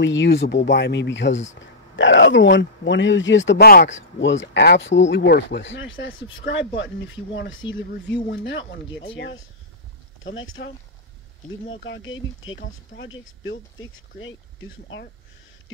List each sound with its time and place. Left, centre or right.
0.0 s speech: left